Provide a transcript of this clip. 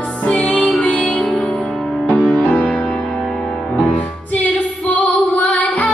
See me. Did a full